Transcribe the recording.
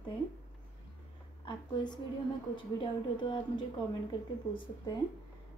हैं। आपको इस वीडियो में कुछ भी डाउट हो तो आप मुझे कमेंट करके पूछ सकते हैं।